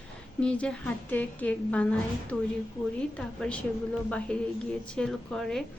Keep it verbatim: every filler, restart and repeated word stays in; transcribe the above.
নিজে হাতে কেক বানাই, তৈরি করি, তারপর সেগুলো বাইরে গিয়ে সেল করে।